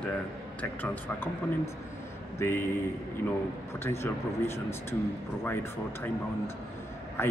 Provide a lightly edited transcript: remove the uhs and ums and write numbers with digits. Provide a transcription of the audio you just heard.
Tech transfer components, the potential provisions to provide for time-bound.